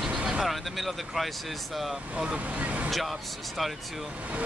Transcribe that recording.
I don't know, in the middle of the crisis, all the jobs started to